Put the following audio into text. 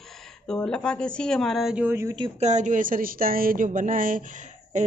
तो अल्लाह पाक ऐसे ही हमारा जो यूट्यूब का जो ऐसा रिश्ता है जो बना है।